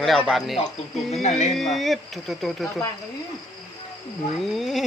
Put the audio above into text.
แล้วบาดนี้ ดอกตุ่มๆนั่นน่ะเล่นว่ะ ทุๆๆๆ นี่